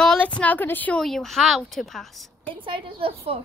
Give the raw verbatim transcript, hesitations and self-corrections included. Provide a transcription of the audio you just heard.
Charlotte's now going to show you how to pass. Inside of the foot.